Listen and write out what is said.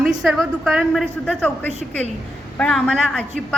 आम्ही सर्व दुकानांमध्ये सुद्धा चौकशी केली, पण आम्हाला अजिबात.